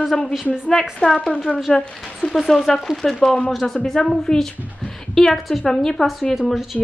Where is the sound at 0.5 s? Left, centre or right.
Centre.